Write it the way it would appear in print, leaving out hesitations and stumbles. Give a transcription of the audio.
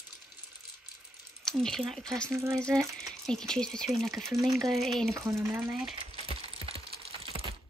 And you can like personalise it. You can choose between like a flamingo, a unicorn or mermaid.